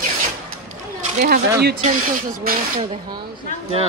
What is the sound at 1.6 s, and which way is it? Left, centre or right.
Speech, right.